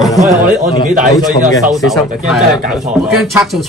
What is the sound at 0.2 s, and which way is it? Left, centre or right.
Speech, centre.